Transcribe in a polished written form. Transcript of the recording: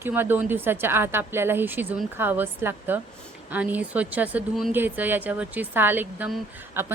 किंवा 2 दिवसाच्या आत आपल्याला हे शिजवून खावंच लागतं. आणि हे स्वच्छ असं धुवून घ्यायचं. याच्यावरची साल एकदम आपण.